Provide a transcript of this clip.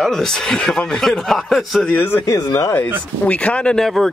Out of this thing, if I'm being honest with you, this thing is nice. We kind of never